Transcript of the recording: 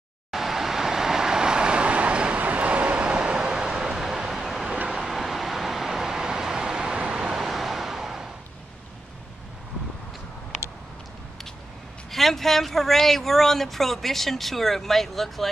Hemp, hemp, hooray, we're on the Prohibition tour. It might look like.